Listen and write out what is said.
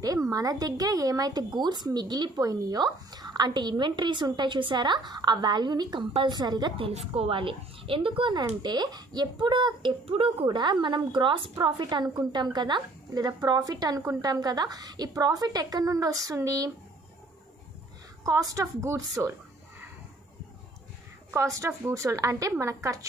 మన దగ్గర ఏమైతే గూడ్స్ మిగిలిపోయినాయో, అంటే ఇన్వెంటరీస్ ఉంటాయి చూసారా, ఆ వాల్యూని కంపల్సరీగా తెలుసుకోవాలి. ఎందుకు అని అంటే ఎప్పుడూ కూడా మనం గ్రాస్ ప్రాఫిట్ అనుకుంటాం కదా, లేదా ప్రాఫిట్ అనుకుంటాం కదా. ఈ ప్రాఫిట్ ఎక్కడి నుండి వస్తుంది? Cost of goods sold. Cost of goods sold అంటే మన ఖర్చు.